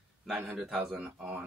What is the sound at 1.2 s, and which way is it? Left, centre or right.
Speech, centre.